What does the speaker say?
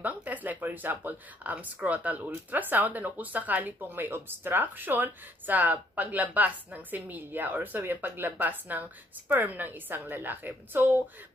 Ibang test, like for example, scrotal ultrasound, ano, kung sakali pong may obstruction sa paglabas ng semilya or sabihin paglabas ng sperm ng isang lalaki. So,